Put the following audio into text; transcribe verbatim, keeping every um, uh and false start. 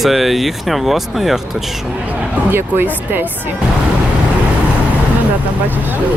Це їхня власна яхта чи що? Якоїсь Тесі. Ну да, там бачиш.